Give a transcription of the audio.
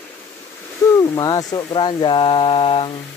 Masuk keranjang.